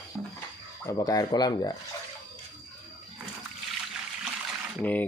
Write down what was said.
Pakai air kolam ya. Ini.